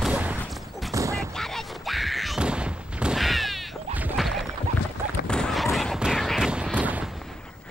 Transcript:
We're gonna die!